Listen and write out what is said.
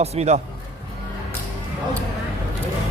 나왔습니다.